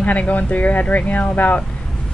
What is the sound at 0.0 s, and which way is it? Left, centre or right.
Speech, left.